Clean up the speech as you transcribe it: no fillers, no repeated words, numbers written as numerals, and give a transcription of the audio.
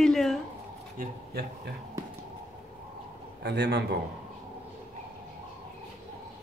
Yeah. Ələyimən bu.